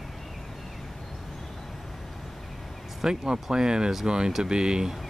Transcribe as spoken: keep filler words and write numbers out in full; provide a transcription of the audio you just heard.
I think my plan is going to be